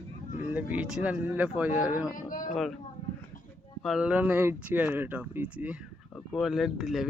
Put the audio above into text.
നല്ല ബീച്ച്, നല്ല പുഴ വെള്ളം ഒഴിച്ച് കേട്ടോ. ബീച്ച് കൊല്ലത്തില്ല.